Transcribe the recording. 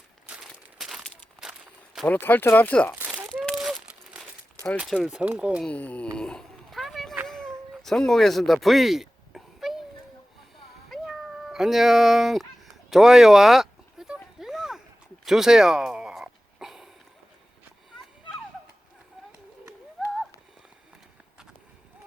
바로 탈출합시다. 탈출 성공. 성공했습니다. V. 안녕. 좋아요와 구독 눌러. 주세요.